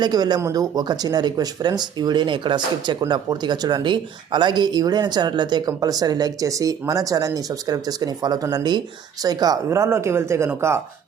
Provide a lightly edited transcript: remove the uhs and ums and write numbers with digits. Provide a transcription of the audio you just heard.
వెళ్ళే ముందు ఒక చిన్న రిక్వెస్ట్ ఫ్రెండ్స్, ఈ వీడియోని ఎక్కడ స్కిప్ చేయకుండా పూర్తిగా చూడండి. అలాగే ఈ వీడియో నచ్చినట్లయితే కంపల్సరీ లైక్ చేసి మన ఛానల్ని సబ్స్క్రైబ్ చేసుకుని ఫాలో అవుతుండండి. సో ఇక వివరాల్లోకి వెళ్తే కనుక,